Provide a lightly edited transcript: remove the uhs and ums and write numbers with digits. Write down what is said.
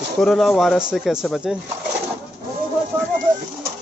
Corona virus से कैसे बचें?